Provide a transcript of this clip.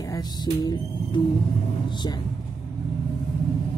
Achille Duchan.